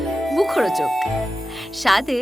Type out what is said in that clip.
মুখরোচক স্বাদে।